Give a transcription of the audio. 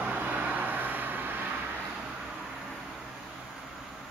(no speech)